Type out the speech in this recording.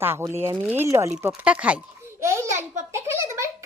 তাহলে আমি এই ললিপপটা খাই। এই ললিপপটা খেলে তোমার।